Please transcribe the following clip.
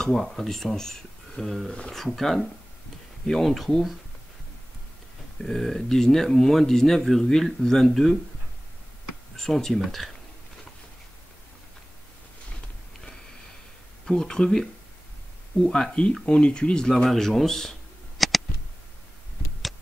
3, la distance focale, et on trouve moins 19,22 cm. Pour trouver OAI, on utilise la vergence.